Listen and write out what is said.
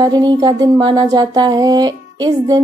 का दिन माना जाता है। इस दिन।